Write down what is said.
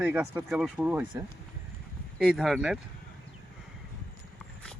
এই গাছটা কেবল শুরু হয়েছে এই ধরনের।